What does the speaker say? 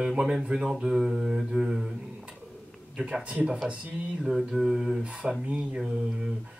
Moi-même venant de quartiers pas faciles, de familles.